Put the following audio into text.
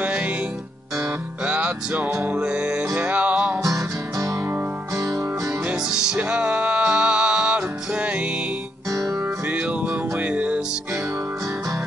Pain I don't let out. And there's a shot of pain filled with whiskey.